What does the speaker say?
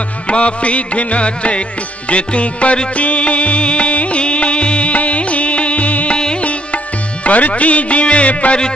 माफी घिना ते जे तू परची परची जिवें।